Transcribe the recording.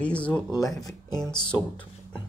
Liso, leve e solto.